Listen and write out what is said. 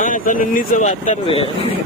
सन 1972 से।